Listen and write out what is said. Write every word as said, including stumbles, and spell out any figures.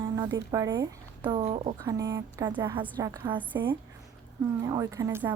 নদীর পাড়ে। তো ওখানে একটা জাহাজ রাখা আছে, ওইখানে যাব।